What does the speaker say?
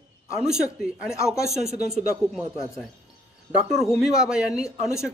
अणुशक्ती आणि अवकाश संशोधन सुद्धा खूप महत्त्वाचं आहे. डॉक्टर होमी भाभा यांनी अणुशक्ती.